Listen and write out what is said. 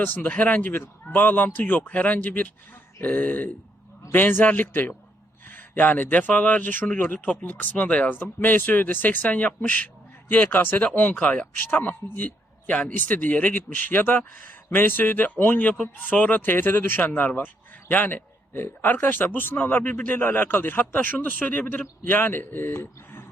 Arasında herhangi bir bağlantı yok. Herhangi bir benzerlik de yok. Yani defalarca şunu gördük. Topluluk kısmına da yazdım. MSÜ'de 80 yapmış. YKS'de 10K yapmış. Tamam. Yani istediği yere gitmiş. Ya da MSÜ'de 10 yapıp sonra TYT'de düşenler var. Yani arkadaşlar, bu sınavlar birbirleriyle alakalı değil. Hatta şunu da söyleyebilirim. Yani.